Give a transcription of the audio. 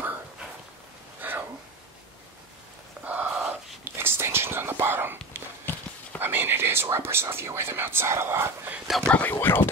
Little extensions on the bottom. I mean, it is rubber, so if you wear them outside a lot, they'll probably whittle.